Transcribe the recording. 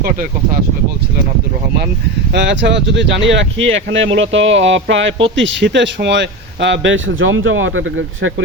স্পটের কথা আসলে বলছিলেন আব্দুর রহমান। এছাড়া যদি জানিয়ে রাখি, এখানে মূলত প্রায় প্রতি শীতের সময় বেশ জমজমাট শেখপুর।